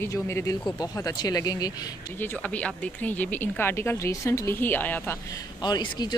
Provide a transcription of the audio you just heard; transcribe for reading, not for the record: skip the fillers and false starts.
जो मेरे दिल को बहुत अच्छे लगेंगे। तो ये जो अभी आप देख रहे हैं ये भी इनका आर्टिकल रिसेंटली ही आया था और इसकी जो